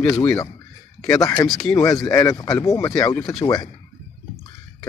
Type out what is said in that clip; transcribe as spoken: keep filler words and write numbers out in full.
زوينة، كيضحي مسكين وهاز الألم في قلبه وما تيعاودو حتى شي واحد.